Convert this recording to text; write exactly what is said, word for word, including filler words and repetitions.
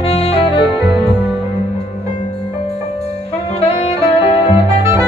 (no speech)